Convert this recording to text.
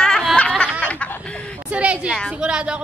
Si Reggie, sigurado ako.